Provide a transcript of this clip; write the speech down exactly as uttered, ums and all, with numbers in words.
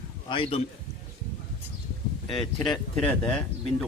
Aydın e, Tire, Tire'de bin dokuz.